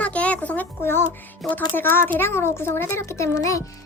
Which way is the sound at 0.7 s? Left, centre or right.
Left.